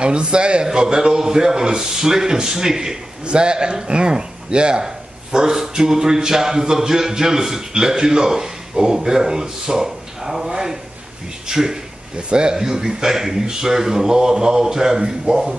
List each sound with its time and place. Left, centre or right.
0.0 s a man's voice: right; by 3.0 s centre
3.3 s speech: right
4.8 s a man's voice: right
12.3 s speech: right
12.5 s a man's voice: centre